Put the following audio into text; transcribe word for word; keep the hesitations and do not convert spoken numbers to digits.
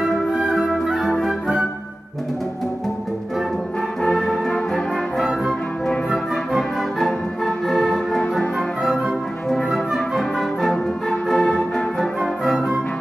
(no speech)